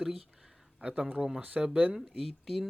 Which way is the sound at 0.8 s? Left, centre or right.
Right.